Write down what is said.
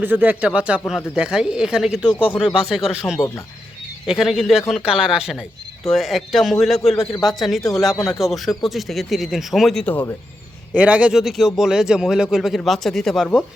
আমি যদি একটা বাচ্চা আপনাদের দেখাই, এখানে কিন্তু কখনোই বাছাই করা সম্ভব না, এখানে কিন্তু এখন কালার আসে নাই। তো একটা মহিলা কোয়েল পাখির বাচ্চা নিতে হলে আপনাকে অবশ্যই 25 থেকে 30 দিন সময় দিতে হবে। এর আগে যদি কেউ বলে যে মহিলা কোয়েল পাখির বাচ্চা দিতে পারবো,